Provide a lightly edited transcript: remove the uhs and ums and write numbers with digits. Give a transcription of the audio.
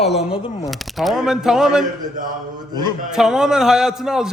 Anladın mı? Tamamen Hayır dedi abi. O direkt Oğlum. Tamamen hayatını alacak.